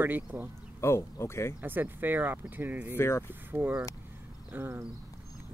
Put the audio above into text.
Equal. Oh, okay. I said fair opportunity. Fair for.